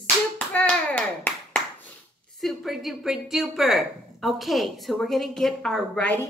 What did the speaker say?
Super! Super duper duper. Okay, so we're gonna get our writing.